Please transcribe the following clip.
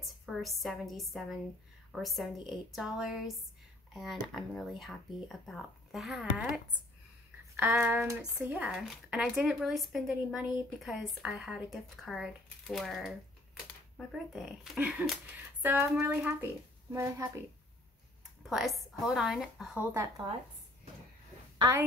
for $77 or $78, and I'm really happy about that. So yeah, and I didn't really spend any money because I had a gift card for my birthday. So I'm really happy. I'm really happy. Plus, hold on, hold that thoughts. I